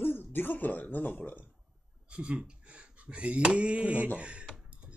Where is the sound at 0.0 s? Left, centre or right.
Left.